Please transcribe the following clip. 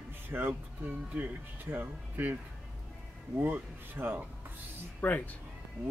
Self-centered, selfish workshops. Right.